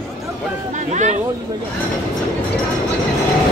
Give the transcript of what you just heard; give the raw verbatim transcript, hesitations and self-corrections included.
Bueno, pues yo te lo doy, dice.